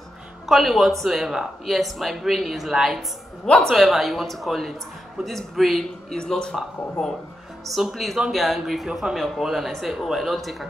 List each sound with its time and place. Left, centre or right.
0.5 s speech: centre
3.4 s a woman's voice: left
3.7 s speech: centre
6.1 s speech: centre